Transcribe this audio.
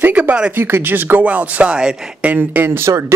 Think about if you could just go outside and start